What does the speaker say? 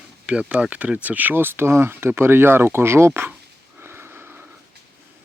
П'ятак 36-го. Тепер я рукожоп.